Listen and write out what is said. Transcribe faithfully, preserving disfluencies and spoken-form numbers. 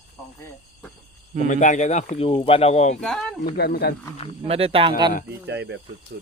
ของเท่ ก็ไม่ต่างกันเนาะอยู่บ้านเราก็เหมือนกันเหมือนกัน ไม่ได้ต่างกัน ดีใจแบบสุด